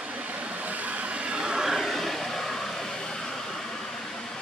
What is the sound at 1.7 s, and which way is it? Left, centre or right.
Vehicle, centre.